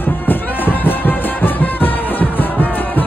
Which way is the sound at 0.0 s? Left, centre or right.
Left.